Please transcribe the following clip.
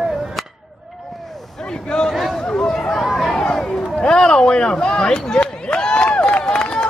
There you go. That'll wait up fight and get a hit.